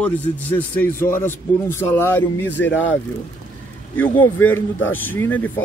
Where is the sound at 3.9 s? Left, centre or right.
Centre.